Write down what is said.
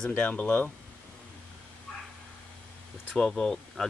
Down below with 12 volt.